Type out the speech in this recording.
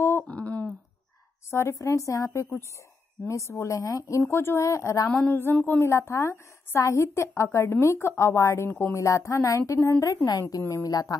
Sorry friends, यहाँ पे कुछ मिस बोले हैं। इनको जो है रामानुजन को मिला था साहित्य अकादमिक अवार्ड, इनको मिला था 1919 में मिला था।